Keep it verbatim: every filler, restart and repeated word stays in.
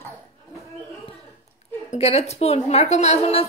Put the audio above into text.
Get a spoon. Marco, me das una.